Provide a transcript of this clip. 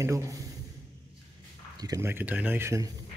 You can make a donation.